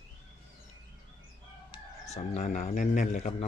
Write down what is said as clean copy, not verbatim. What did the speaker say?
สันหนาๆแน่นๆเลยครับ